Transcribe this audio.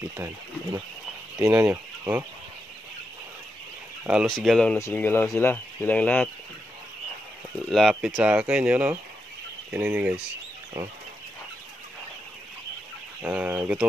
Lapitan. Ano? Tingnan nyo. Oh. Halos galaw na galaw sila. Silang lahat. Lapit sa akin, yun, oh. Tingnan nyo guys. Oh. Gutom.